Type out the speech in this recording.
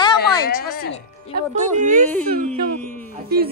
Mãe? Tipo assim, eu adorei. Isso que eu fiz.